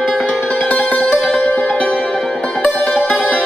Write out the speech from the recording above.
(no speech)